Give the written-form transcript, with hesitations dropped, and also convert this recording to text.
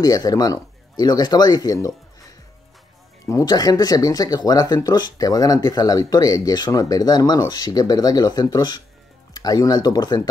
10, hermano. Y lo que estaba diciendo, mucha gente se piensa que jugar a centros te va a garantizar la victoria, y eso no es verdad, hermano. Sí que es verdad que los centros hay un alto porcentaje.